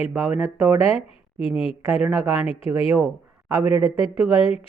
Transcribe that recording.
ഭവനത്തോട് ഇനി കരുണ കാണിക്കുകയോ അവരുടെ തെറ്റുകൾ.